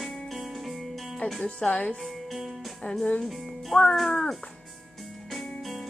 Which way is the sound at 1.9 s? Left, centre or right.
Centre.